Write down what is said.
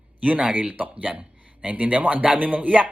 Yun ang real talk dyan. Naintindihan mo? Ang dami mong iyak.